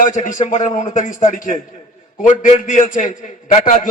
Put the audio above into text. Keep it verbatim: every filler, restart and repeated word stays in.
হয়েছে ডিসেম্বরের উনত্রিশ তারিখে। কোর্ট ডেট দিয়েছে। বেটা।